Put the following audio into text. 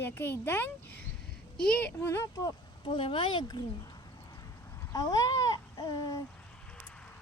Який день, і воно поливає ґрунт. Але.